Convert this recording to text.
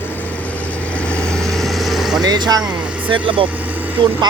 วันนี้ช่างเซตระบบจูนปั๊ม